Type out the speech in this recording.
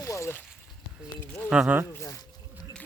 Але у Волиці він вже.